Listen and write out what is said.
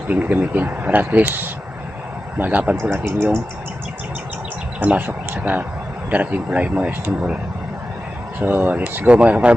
Ating gagamitin para at least maagapan po natin yung tamasok saka darating po na yung mga steam ball. So let's go, mga.